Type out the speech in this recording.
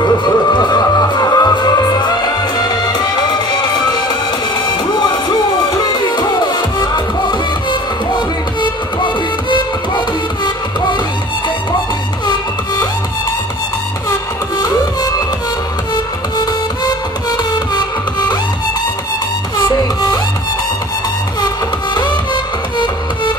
One, two, three, go. Pop it, pop it, pop it, pop it, pop it, pop it. Say.